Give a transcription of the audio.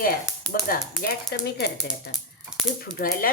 बघा, गॅस कमी करते आता. ती फुटायला.